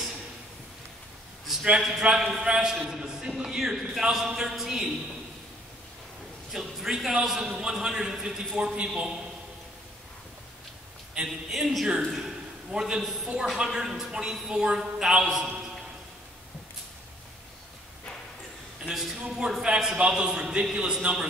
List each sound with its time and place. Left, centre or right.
1.5 s a sound: centre
1.8 s a man's voice: centre
6.5 s a man's voice: centre
11.2 s a man's voice: centre
18.9 s a man's voice: centre
19.6 s a man's voice: centre